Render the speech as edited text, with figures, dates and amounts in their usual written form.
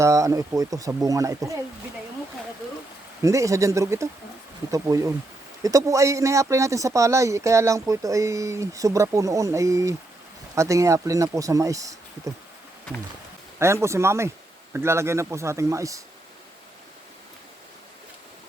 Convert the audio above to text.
Ano po ito, sa bunga na ito. Ano yan, binayo mo, kakaduro. Hindi, sa dyan durog ito. Ito po yun. Ito po ay ina-apply natin sa palay. Kaya lang po ito ay sobra po noon ay ating i-apply na po sa mais. Ito. Ayan. Ayan po si Mami. Naglalagay na po sa ating mais.